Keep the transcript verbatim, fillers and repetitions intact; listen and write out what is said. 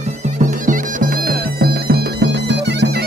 (no speech)